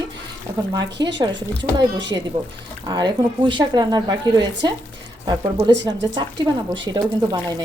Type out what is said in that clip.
এখন মাখিয়ে সরাসরি চুলায় বসিয়ে দিব। আর এখনও পুঁই শাক রান্নার বাকি রয়েছে। তারপর বলেছিলাম যে চাপটি বানাবো, সেটাও কিন্তু বানাই নাই।